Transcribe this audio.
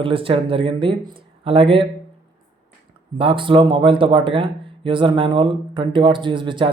Release చేయడం జరిగింది. అలాగే బాక్స్లో మొబైల్తో పాటుగా user manual, 20 watts USB charger.